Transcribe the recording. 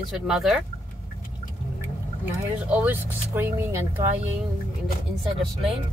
With mother. Now he was always screaming and crying inside the plane.